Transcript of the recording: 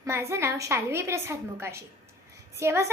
माझं नाव शाल्वी प्रसाद मोकाशी. सेवा.